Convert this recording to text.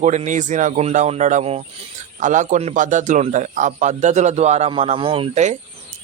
నీసు తినకుండా ఉండడము, అలా కొన్ని పద్ధతులు ఉంటాయి. ఆ పద్ధతుల ద్వారా మనము ఉంటే.